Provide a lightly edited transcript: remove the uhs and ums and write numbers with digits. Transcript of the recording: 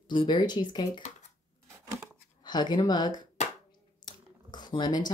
Blueberry cheesecake, hug in a mug, clementine.